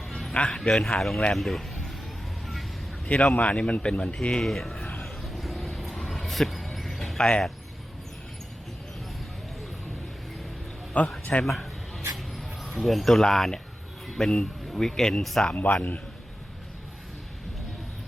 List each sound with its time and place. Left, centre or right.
0.1 s music: centre
0.3 s speech: centre
3.3 s speech: left
4.4 s speech: centre
5.0 s a sound: centre
7.2 s speech: centre
11.0 s speech: left
11.4 s a sound: centre
14.1 s speech: centre
15.5 s speech: left